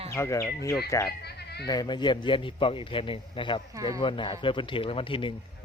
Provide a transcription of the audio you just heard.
เขาก็มีโอกาสได้มาเยี่ยมเยียนพี่ปอกอีกเทื่อหนึงนะครับ ค่ะ เดี๋ยวงวดหน้าเพื่อเพิ่นถึงรางวัลที่หนึ่ง